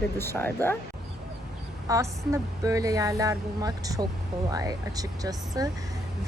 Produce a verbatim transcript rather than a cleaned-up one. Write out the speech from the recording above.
Dışarıda. Aslında böyle yerler bulmak çok kolay açıkçası.